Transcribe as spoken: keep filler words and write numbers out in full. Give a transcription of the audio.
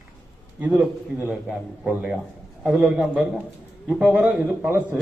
இதுல இதுல காமி போடலையா? அதுல இருக்கான்னு பாருங்க. இப்ப வர இது பழசு.